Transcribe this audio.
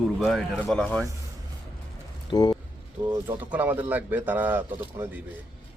দুর্বা এটারে বলা হয়। তো যতক্ষণ আমাদের লাগবে তারা ততক্ষণে দিবে।